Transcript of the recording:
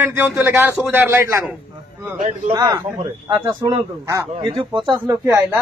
ଦିଅନ୍ତୁ ହେଲେ ଗାଁରେ ସବୁ ଜାଗାରେ ଲାଇଟ୍ ଲାଗୁ। ଆଚ୍ଛା ଶୁଣନ୍ତୁ, ଏ ଯୋଉ 50 ଲକ୍ଷ ଆଇଲା।